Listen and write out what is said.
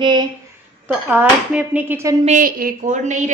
तो आज मैं अपने किचन में एक और नई।